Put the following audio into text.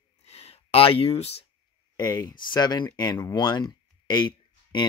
I use a 7 1/8 inch.